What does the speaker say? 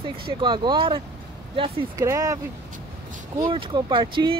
Você que chegou agora, já se inscreve, curte, compartilha.